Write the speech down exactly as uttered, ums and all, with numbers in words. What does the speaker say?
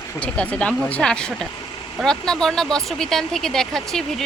ঠিক আছে, দাম হচ্ছে আটশো টাকা। রত্নাবর্ণা বস্ত্রবিতান থেকে দেখাচ্ছি ভিডিও।